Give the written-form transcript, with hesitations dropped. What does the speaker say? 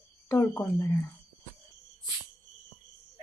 ತೊಳ್ಕೊಂಡು ಬರೋಣ.